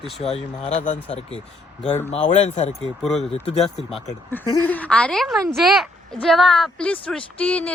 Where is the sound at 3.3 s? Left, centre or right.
Centre.